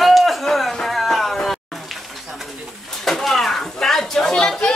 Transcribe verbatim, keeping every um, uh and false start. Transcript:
Silat.